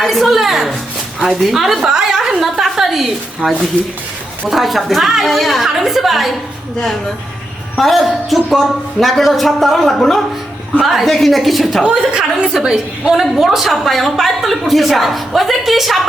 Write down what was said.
চলেন। আয় দেখি। আরে ভাই, আহেন না তাড়াতাড়ি। আয় দেখি কোথায় সাপ দেখি। ভাই, ওই যে খাড়ে নিছে ভাই। যায় না। আরে চুপ কর, না করলে সাপ তাড়ান লাগবো না। ভাই। দেখি না কিসের সাপ। ওই যে খাড়ে নিছে ভাই, অনেক বড় সাপ ভাই, আমার পায়ের তলে পড়ছে। কি সাপ? ভাই। ওই যে কি সাপ।